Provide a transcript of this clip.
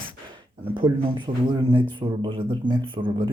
Yani polinom soruları net sorularıdır. Net soruları.